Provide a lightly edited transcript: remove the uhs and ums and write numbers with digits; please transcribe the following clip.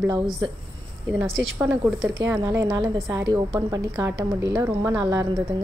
Blouse. இது நான் stitch பண்ண கொடுத்துருக்கேன், அதனால் என்னால் இந்த சாரீ ஓப்பன் பண்ணி காட்ட முடியல. ரொம்ப நல்லா இருந்ததுங்க.